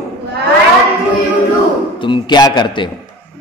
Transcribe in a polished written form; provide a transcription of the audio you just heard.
What do you do? तुम क्या करते हो?